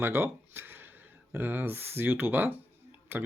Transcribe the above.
Z YouTube'a. Tak.